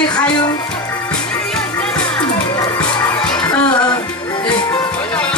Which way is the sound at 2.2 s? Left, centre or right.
Centre.